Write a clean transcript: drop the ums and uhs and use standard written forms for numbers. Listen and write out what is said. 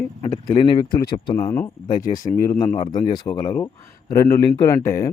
అంటే తెలియని వ్యక్తులు చెప్తున్నాను, దయచేసి మీరు నన్ను అర్థం చేసుకోగలరు. రెండు లింకులు అంటే.